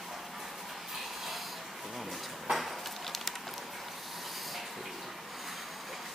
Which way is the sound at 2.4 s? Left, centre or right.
Centre.